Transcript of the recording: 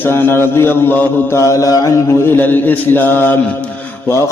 رضي الله تعالى عنه إلى الإسلام.